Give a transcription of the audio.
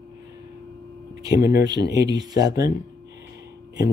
Became a nurse in 87 and